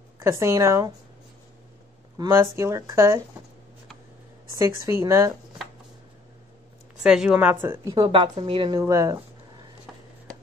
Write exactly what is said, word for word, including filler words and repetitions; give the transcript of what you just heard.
Casino, muscular, cut, six feet and up. Says you about to you about to meet a new love.